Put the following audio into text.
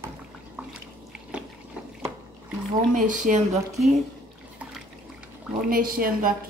Vou mexendo aqui. Vou mexendo aqui.